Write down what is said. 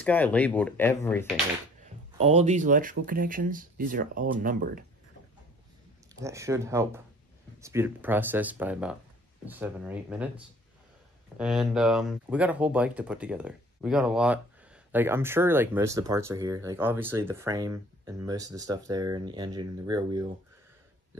This guy labeled everything. Like, all these electrical connections, these are all numbered. That should help speed up the process by about 7 or 8 minutes. And we got a whole bike to put together. We got a lot. Like, I'm sure like most of the parts are here. Like, obviously the frame and most of the stuff there and the engine and the rear wheel.